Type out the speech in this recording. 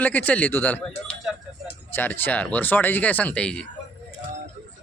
किती चालली दुधाला? चार चार. बरं, सोडायची काय सांगता याची?